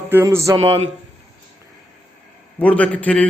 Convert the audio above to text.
Baktığımız zaman buradaki televizyon.